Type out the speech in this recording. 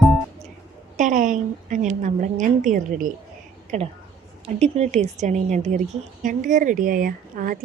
ടടാങ്! അങ്ങനെ നമ്മുടെ ഞണ്ട് കറി റെഡിയായി കേട്ടോ. അടിപൊളി ടേസ്റ്റാണ് ഈ ഞണ്ട് കറിക്ക്. ഞണ്ട് കറി റെഡിയായ ആദ്യം.